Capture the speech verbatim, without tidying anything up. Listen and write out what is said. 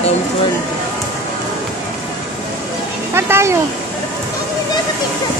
Tom's World. Saan tayo?